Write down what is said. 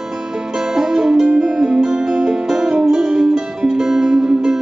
I will wait, I want you.